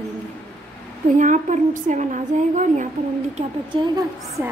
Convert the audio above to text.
तो यहाँ पर √7 आ जाएगा और यहाँ पर ओनली क्या बच जाएगा? 7।